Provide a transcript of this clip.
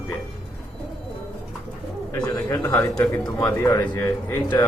এই যে দেখেন হাড়িটা কিন্তু মাদি, আর এই যে এইটা।